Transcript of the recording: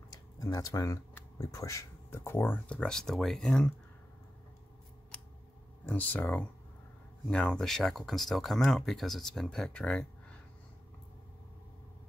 And that's when we push the core the rest of the way in. And so now the shackle can still come out because it's been picked, right?